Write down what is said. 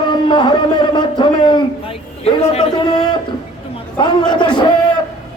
মহরমের মাধ্যমে বিগত দিনে বাংলাদেশে।